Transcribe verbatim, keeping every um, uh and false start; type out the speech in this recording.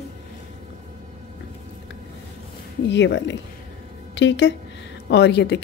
ये वाले, ठीक है। और ये देखिए।